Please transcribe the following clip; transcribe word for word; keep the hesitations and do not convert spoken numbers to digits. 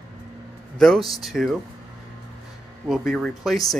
Those two will be replacing.